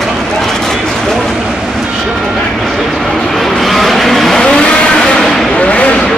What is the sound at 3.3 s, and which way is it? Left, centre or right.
Vehicle, centre.